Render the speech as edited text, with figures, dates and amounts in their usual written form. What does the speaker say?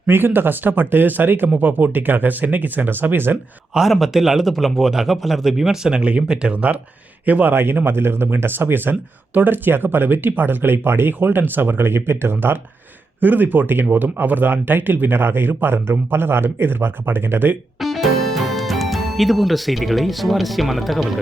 மிகுந்த கஷ்டப்பட்டு சரிகமப போட்டிக்காக சென்னைக்கு சென்ற சபேசன் ஆரம்பத்தில் அழுது புலம்புவதாக பலரது விமர்சனங்களையும் பெற்றிருந்தார். எவ்வாறாயினும் அதிலிருந்து மீண்ட சபேசன் தொடர்ச்சியாக பல வெற்றி பாடல்களை பாடி கோல்டன் சவர்களையும் பெற்றிருந்தார். இறுதிப் போட்டியின் போதும் அவர்தான் டைட்டில் வின்னராக இருப்பார் என்றும் பலராலும் எதிர்பார்க்கப்படுகின்றது. இதுபோன்ற செய்திகளை, சுவாரஸ்யமான தகவல்களை.